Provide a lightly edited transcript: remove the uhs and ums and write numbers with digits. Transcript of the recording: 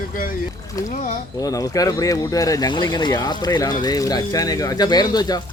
ഓ നമസ്കാരം പ്രിയ കൂട്ടുകാരെ, ഞങ്ങളിങ്ങനെ യാത്രയിലാണ്. ദേ ഒരു അച്ഛനെയൊക്കെ. അച്ഛാ പേരെന്ത് വെച്ചാ?